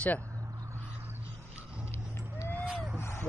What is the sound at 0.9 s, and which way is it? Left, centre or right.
Crow, right.